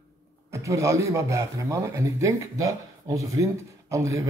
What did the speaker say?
Het wordt alleen maar beter, mannen. En ik denk dat onze vriend André.